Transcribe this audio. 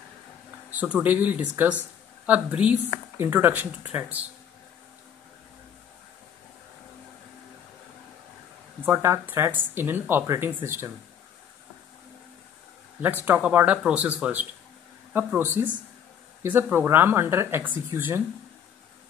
So today we will discuss a brief introduction to threads. What are threads in an operating system? Let's talk about a process first. A process is a program under execution.